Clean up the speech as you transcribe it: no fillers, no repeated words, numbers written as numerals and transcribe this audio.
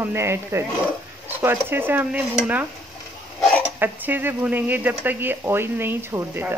हमने ऐड कर दिया। इसको अच्छे से हमने भूना, अच्छे से भूनेंगे जब तक ये ऑयल नहीं छोड़ देता।